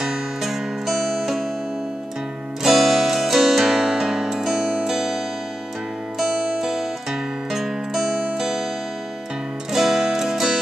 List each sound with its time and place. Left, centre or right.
0.0 s music: centre
2.6 s music: centre
9.7 s music: centre